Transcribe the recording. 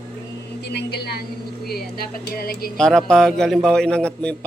Yung tinanggal namin ni Kuya yan, dapat nilalagyan niya. Para pag halimbawa inangat mo yung